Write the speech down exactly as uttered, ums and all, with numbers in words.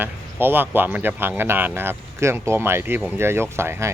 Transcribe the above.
เพราะว่ากว่ามันจะพังก็นานนะครับ เครื่องตัวใหม่ที่ผมจะยกสายให้